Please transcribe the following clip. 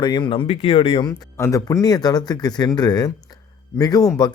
நம்பிக்கையோடையும் அந்த புண்ணிய தலத்துக்கு சென்று மிகவும்.